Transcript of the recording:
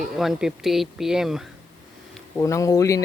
1:58 PM. Unang huli.